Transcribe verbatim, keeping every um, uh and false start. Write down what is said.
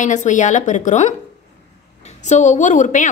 Minus ஒய்யால் பெருக்கிறோம். So ஒவ்வொரு உறுப்பையும்.